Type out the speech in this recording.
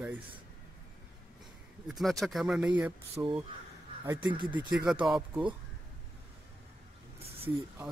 Guys. इतना अच्छा camera नहीं है, सो I think कि दिखेगा तो आपको। सी।